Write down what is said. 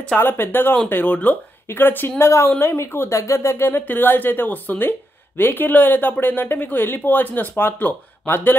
చాలా పెద్దగా ఉంటాయి రోడ్లు, ఇక్కడ చిన్నగా ఉన్నాయి. మీకు దగ్గర దగ్గరనే తిరగాల్సి అయితే వస్తుంది. వెహికల్లో వెళ్ళేటప్పుడు ఏంటంటే మీకు వెళ్ళిపోవాల్సిన స్పాట్లో మధ్యలో.